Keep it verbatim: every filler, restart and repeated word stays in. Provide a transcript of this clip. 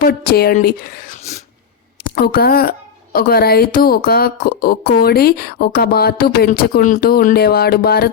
చేయండి. ఒక ఒక రైతు ఒక కోడి, ఒక బాతు పెంచుకుంటూ ఉండేవాడు. భారత.